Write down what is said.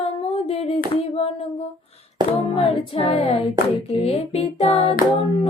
মোদের জীবন গো। তোমার ছায়ায় থেকে পিতা ধন্য।